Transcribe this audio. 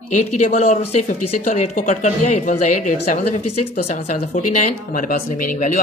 8 की टेबल और से 56 और 8 को कट कर दिया, 8 1 8, 8 7 56, तो 7 7 49 हमारे पास रिमेनिंग वैल्यू।